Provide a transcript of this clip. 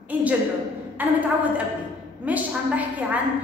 In general أنا متعود أبني، مش عم بحكي عن.